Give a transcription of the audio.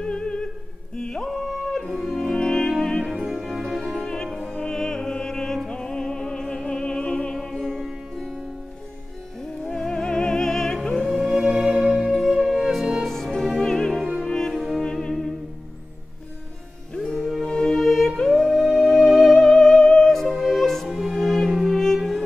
La libertà. E che sospiri, e che sospiri.